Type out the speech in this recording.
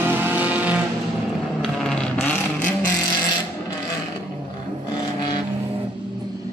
(no speech)